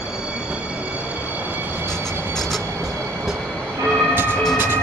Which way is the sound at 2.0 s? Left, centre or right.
Right.